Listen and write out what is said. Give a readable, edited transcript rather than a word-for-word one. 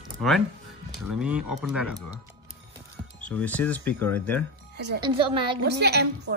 Alright, so let me open that up. So we see the speaker right there. And the magnet. What's the M for?